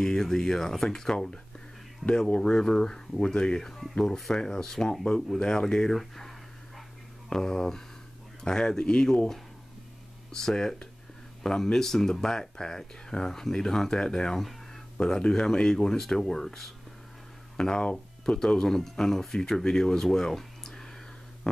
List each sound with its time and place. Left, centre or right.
0.0 s speech: centre
10.3 s speech: centre